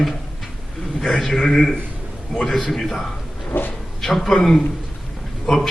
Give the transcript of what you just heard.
내지를 못했습니다. 첫 번.